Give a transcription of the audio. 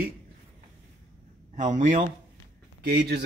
Helm wheel, gauges.